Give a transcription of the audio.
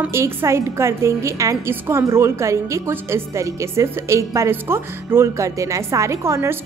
हम एक साइड कर देंगे एंड इसको हम रोल करेंगे कुछ इस तरीके से। एक बार इसको रोल कर देना है, सारे कॉर्नर्स।